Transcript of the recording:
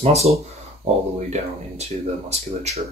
Muscle all the way down into the musculature.